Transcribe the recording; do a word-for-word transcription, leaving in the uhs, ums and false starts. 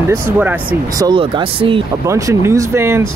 This is what I see. So look, I see a bunch of news vans.